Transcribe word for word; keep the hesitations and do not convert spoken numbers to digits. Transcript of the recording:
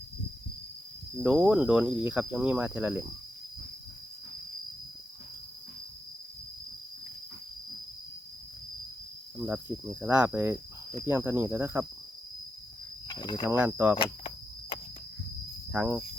โดนโดนอีหลีครับยังมีมาเทละเล่ม สำหรับคลิปนี้ก็ลาไปไปเพียงเท่านี้แล้วนะครับ ไปทำงานต่อกัน ทั้ง